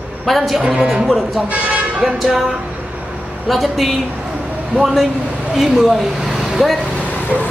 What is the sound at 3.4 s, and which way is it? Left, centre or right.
Speech, centre.